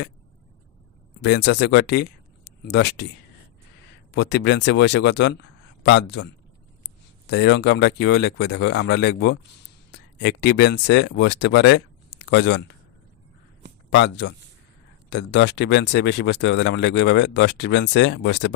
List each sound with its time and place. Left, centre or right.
1.2 s speech: left
4.1 s a man's voice: left
13.9 s speech: left